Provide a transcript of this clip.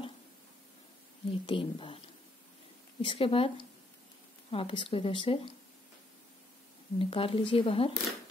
ये 3 बार। इसके बाद आप इसको इधर से निकाल लीजिए बाहर।